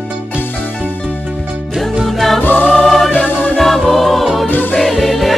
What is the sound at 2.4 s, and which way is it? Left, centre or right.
Music, left.